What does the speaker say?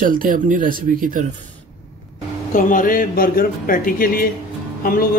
चलते हैं अपनी रेसिपी की तरफ। तो हमारे बर्गर पैटी के लिए हम लोगों